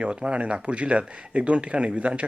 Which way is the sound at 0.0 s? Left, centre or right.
Right.